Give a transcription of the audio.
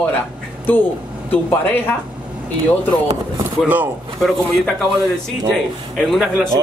Ahora, tú, tu pareja y otro hombre. Bueno, no. Pero como yo te acabo de decir, Jay, en una relación.